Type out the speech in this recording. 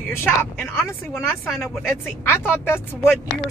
Your shop. And honestly, when I signed up with Etsy, I thought that's what you were